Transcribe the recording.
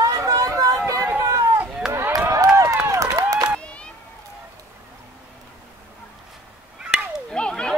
Run, run, baby girl!